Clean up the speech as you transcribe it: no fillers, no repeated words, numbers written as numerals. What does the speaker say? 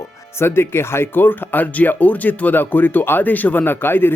ಸದ್ಯಕ್ಕೆ ಹೈಕೋರ್ಟ್ ಅರ್ಜಿಯ ಊರ್ಜಿತ್ವದ ಕುರಿತು ಆದೇಶವನ್ನ ಕಾಯ್ದಿರಿಸಿದೆ.